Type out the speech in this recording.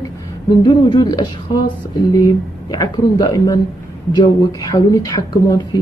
من دون وجود الأشخاص اللي يعكرون دائما جوك، يحاولون يتحكمون فيك.